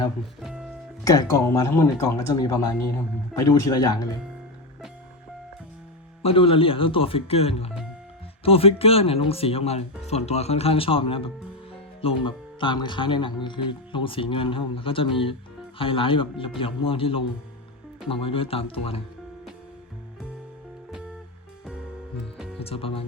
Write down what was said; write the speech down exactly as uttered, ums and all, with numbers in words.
ครับ แกะกล่องออกมาทั้งหมดในกล่องก็จะมีประมาณนี้นะครับไปดูทีละอย่างกันเลย มาดูรายละเอียดของตัว figure ก่อนนะตัว figure เนี่ยลงสีออกมาส่วนตัวค่อนข้างชอบนะแบบ ลงแบบตามคล้ายๆในหนังเลยคือลงสีเงินครับผมแล้วก็จะมีไฮไลท์แบบเหลือบๆม่วงที่ลง มาไว้ด้วยตามตัวนะ นี่ก็จะประมาณ